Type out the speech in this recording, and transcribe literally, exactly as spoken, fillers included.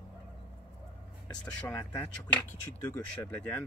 Ezt a salátát, csak hogy egy kicsit dögösebb legyen.